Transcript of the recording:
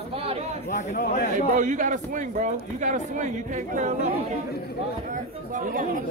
Blocking all that. Hey, bro, you gotta swing, bro. You gotta swing. You can't curl up.